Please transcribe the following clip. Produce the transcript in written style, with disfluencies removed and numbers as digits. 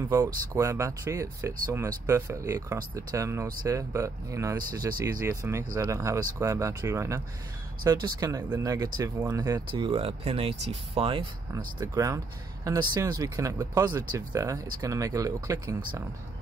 Volt square battery. It fits almost perfectly across the terminals here, but you know, this is just easier for me because I don't have a square battery right now. So just connect the negative one here to pin 85, and that's the ground. And as soon as we connect the positive there, it's going to make a little clicking sound.